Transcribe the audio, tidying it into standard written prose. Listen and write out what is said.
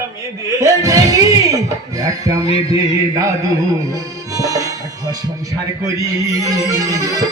মেয়ে দে। এই মেয়ে। একটা মেয়ে দে দাদু, এক ঘর সংসার করি।